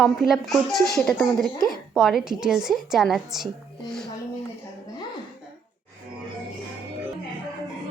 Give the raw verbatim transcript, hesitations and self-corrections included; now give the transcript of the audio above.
Form fill up করছি সেটা তোমাদেরকে পরে ডিটেলসে জানাচ্ছি। ভালো মেয়ে হয়ে থাকবে, হ্যাঁ।